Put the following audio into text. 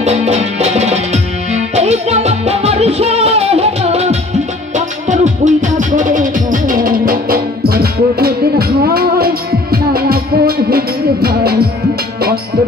এই জ্বালা তোমার সহে না, অন্তর পুইরা করে না, আর কোনোদিন হয় না আপন হিমেল ভাই, অন্তর।